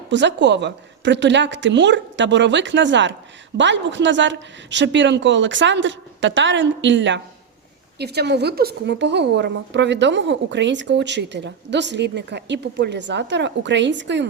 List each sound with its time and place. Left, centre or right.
0.1 s a woman's voice: right